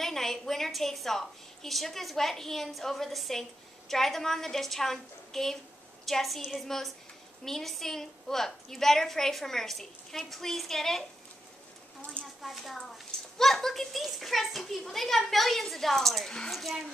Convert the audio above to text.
Night, winner takes all. He shook his wet hands over the sink, dried them on the dish towel, and gave Jesse his most menacing look. You better pray for mercy. Can I please get it? I only have $5. What? Look at these crusty people. They got millions of dollars.